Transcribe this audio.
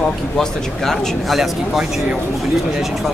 Que gosta de kart, né? Aliás, que corre de automobilismo, e a gente fala.